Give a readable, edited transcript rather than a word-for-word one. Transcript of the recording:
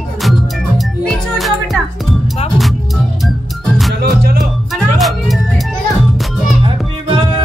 पीछे हो जाओ बेटा। चलो चलो चलो।